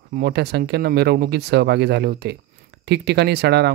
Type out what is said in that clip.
मोठ्या संख्येनं मिरवणुकीत सहभागी झाले होते. ठिकठिकाणी सडा.